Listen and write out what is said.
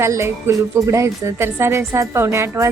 चाललंय कुलूप उघडायचं. तर 7:30 7:45.